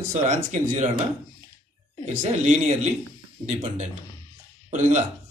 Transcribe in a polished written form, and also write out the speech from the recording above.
So Wronskian ஜீரோனா it's a linearly dependent. புரியுதுங்களா?